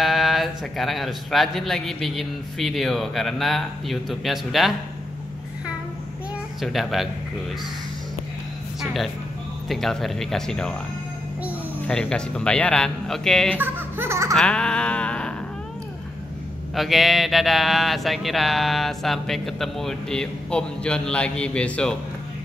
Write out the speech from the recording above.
Sekarang harus rajin lagi bikin video karena YouTube-nya sudah bagus. Sudah tinggal verifikasi doang. Verifikasi pembayaran. Oke. Oke, dadah. Saya kira sampai ketemu di Om John lagi besok.